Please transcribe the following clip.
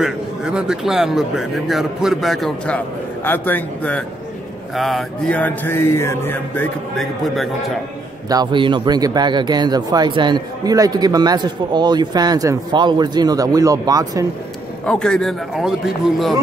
They done declined a little bit. They've got to put it back on top. I think that Deontay and him, they could put it back on top. Definitely, you know, bring it back again, the fights. And would you like to give a message for all your fans and followers, you know, that we love boxing? Okay, then all the people who love